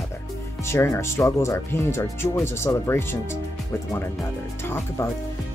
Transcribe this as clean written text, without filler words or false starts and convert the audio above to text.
Sharing our struggles, our pains, our joys, our celebrations with one another. Talk about